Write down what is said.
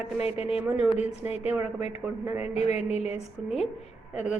పక్కనైతేనేమో నూడిల్స్ని అయితే ఉడకబెట్టుకుంటున్నానండి వేడి నీళ్ళు వేసుకుని. అదిగో.